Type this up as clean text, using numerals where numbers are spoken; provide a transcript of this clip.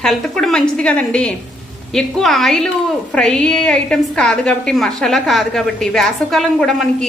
Health కూడా మంచిది కదండి. ఎక్కువ oil fry items కాదు కాబట్టి, మసాలా కాదు కాబట్టి వేసవకాలం కూడా మనకి.